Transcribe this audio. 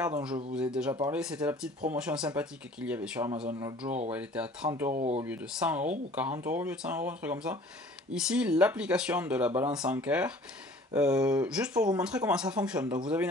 Dont je vous ai déjà parlé, c'était la petite promotion sympathique qu'il y avait sur Amazon l'autre jour où elle était à 30 € au lieu de 100 € ou 40 € au lieu de 100 €, un truc comme ça. Ici, l'application de la balance Anker, juste pour vous montrer comment ça fonctionne. Donc vous avez une